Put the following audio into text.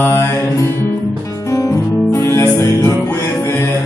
Unless they look within.